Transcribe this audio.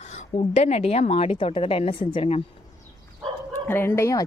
உடனடியாக மாடி தோட்டத்தில் என்ன செஞ்சுருங்க, ரெண்டையும்.